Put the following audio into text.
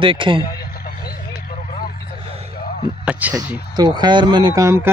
देखें। अच्छा जी। तो खैर मैंने काम कर।